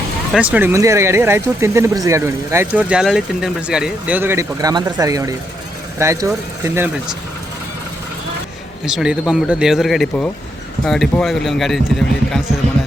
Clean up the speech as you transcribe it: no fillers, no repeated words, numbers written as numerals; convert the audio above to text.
Friends ನೋಡಿ, ಮುಂದೆ ಇರೋ ಗಾಡಿ ರಾಯಚೂರು ತಿಂತಿನ ಬ್ರಿಡ್ಜ್ ಗಾಡಿ ನೋಡಿ. ರಾಯಚೂರು ಜಾಲಹಳ್ಳಿ ತಿಂತಿನ ಬ್ರಿಡ್ಜ್ ಗಾಡಿ, ದೇವದುರ್ಗ ಡಿಪೋ, ಗ್ರಾಮಾಂತರ ಸಾರಿಗೆ ನೋಡಿ, ರಾಯಚೂರು ತಿಂತಿನ ಬ್ರಿಡ್ಜ್. ಫ್ರೆಂಡ್ಸ್ ನೋಡಿ, ಇದು ಬಂದ್ಬಿಟ್ಟು ದೇವದುರ್ಗ ಡಿಪೋ. ಡಿಪೋ ಒಳಗೆ ಒಂದು ಗಾಡಿ ನಿಂತಿದೆ ನೋಡಿ, ಕಾಣಿಸ್ತದೆ.